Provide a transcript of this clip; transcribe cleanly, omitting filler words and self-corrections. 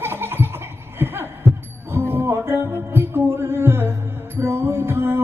พ่อรักพิกุล ร้อยเท่า